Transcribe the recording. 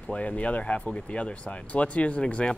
Play and the other half will get the other side. So let's use an example.